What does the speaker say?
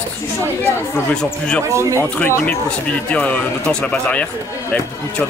On peut jouer sur plusieurs entre guillemets possibilités, notamment sur la base arrière, avec beaucoup de tirs.